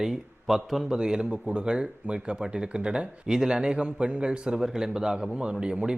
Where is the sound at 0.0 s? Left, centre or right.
Centre.